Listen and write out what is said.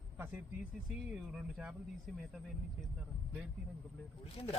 కాసేపు తీసేసి రెండు చేపలు తీసి మిగతావన్నీ చేద్దారు. ప్లేట్ తీరా, ఇంకో ప్లేట్. ఉడికిందిరా.